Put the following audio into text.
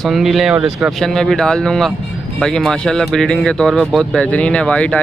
सुन भी लें और डिस्क्रिप्शन में भी डाल दूँगा। बाकी माशाल्लाह ब्रीडिंग के तौर पर बहुत बेहतरीन है, वाइट।